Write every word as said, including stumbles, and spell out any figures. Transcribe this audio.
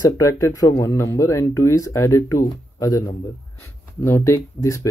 Subtracted from one number and two is added to other number. Now take this pair.